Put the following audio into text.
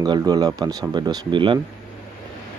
Tanggal 28 sampai 29.